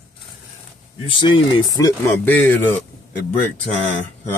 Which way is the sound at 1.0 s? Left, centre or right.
Left.